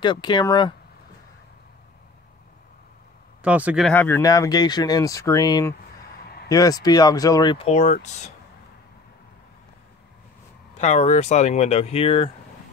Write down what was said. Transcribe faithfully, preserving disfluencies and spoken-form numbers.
Up camera. It's also gonna have your navigation in screen, U S B auxiliary ports, power rear sliding window here.